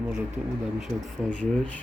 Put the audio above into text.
Może tu uda mi się otworzyć.